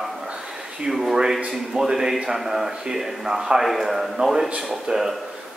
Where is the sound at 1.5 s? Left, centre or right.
Centre.